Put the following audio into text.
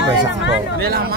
Pues sapo.